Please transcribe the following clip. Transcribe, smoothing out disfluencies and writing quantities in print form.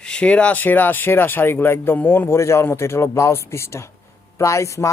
সেরা সেরা সেরা শাড়িগুলো, একদম মন ভরে যাওয়ার মতো। এটা হলো ব্লাউজ পিসটা, প্রাইস।